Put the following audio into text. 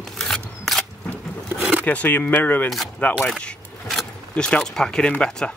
Okay, so you're mirroring that wedge. Just helps pack it in better.